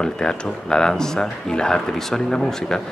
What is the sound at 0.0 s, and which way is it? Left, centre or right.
Speech, centre.